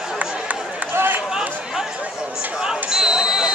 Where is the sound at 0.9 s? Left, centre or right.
Right.